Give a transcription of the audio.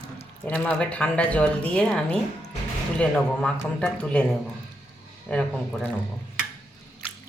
এরমভাবে ঠান্ডা জল দিয়ে আমি তুলে নেবো, মাখনটা তুলে নেব, এরকম করে নেবো।